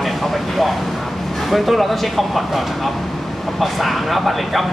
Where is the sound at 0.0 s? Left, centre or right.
Centre.